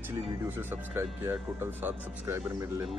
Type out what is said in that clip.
पिछली वीडियो से सब्सक्राइब किया है, टोटल 7 सब्सक्राइबर मेरे लिए।